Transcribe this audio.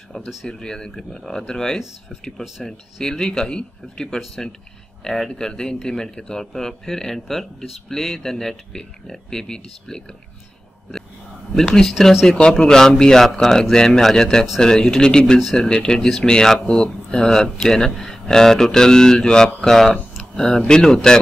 Of the salary as increment, otherwise 50% salary का ही 50% add कर दे increment के तौर पर, और फिर एंड पर display the net pay, net pay भी डिस्प्ले करें। बिल्कुल इसी तरह से एक और प्रोग्राम भी आपका एग्जाम में आ जाता है अक्सर यूटिलिटी बिल से रिलेटेड, जिसमें आपको जो है ना टोटल जो आपका बिल होता है।